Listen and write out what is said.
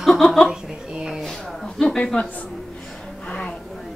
ぜひぜひ。思います。はい。